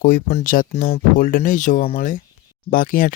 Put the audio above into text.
કોઈ પણ જાતનો ફોલ્ટ નહીં જોવા મળે. બાકી આ.